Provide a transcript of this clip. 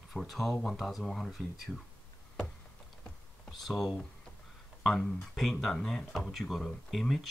For tall 1152. So on paint.net, I want you to go to image.